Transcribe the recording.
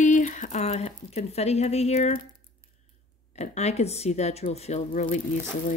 Confetti heavy here, and I can see that drill field really easily.